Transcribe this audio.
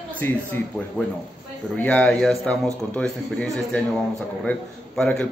Sí, pues bueno, pero ya estamos con toda esta experiencia, este año vamos a correr para que el